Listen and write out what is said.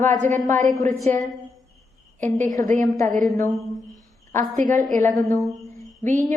പ്രവാചകന്മാരെക്കുറിച്ച് എന്റെ ഹൃദയം തകരുന്നു, അസ്ഥികൾ ഇളകുന്നു. വീഞ്ഞു.